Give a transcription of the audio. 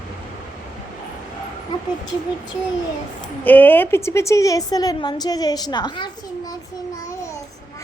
పిచ్చి పిచ్చి చేస్తున్నా. ఏ పిచ్చి పిచ్చి చేస్తలేను, మంచిగా చేసిన. చిన్న చిన్న చేస్తున్నా.